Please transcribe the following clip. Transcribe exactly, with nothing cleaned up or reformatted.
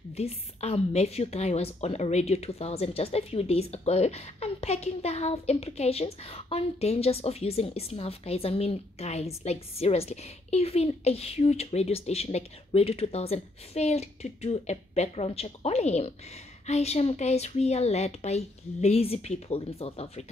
This uh, Matthew guy was on a Radio two thousand just a few days ago, unpacking the health implications on dangers of using snuff, guys. I mean, guys, like seriously, even a huge radio station like Radio two thousand failed to do a background check on him. Hi, Shem, guys, we are led by lazy people in South Africa.